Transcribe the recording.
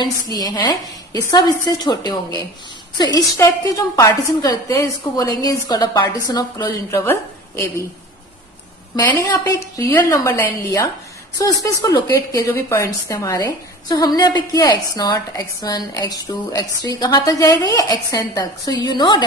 लिए हैं ये सब इससे छोटे होंगे। सो इस टाइप के जो हम पार्टीशन करते हैं इसको बोलेंगे is called a partition of close interval AB। मैंने यहाँ पे एक real number line लिया, सो उस पर इसको लोकेट किया जो भी पॉइंट्स थे हमारे। सो हमने यहाँ पे किया x0, x1, x2, x3, कहाँ तक जाएगा ये xn तक। So you know.